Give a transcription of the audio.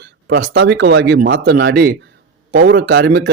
ಪ್ರಾಸ್ತಾವಿಕವಾಗಿ ಮಾತನಾಡಿ, ಪೌರ ಕಾರ್ಮಿಕ.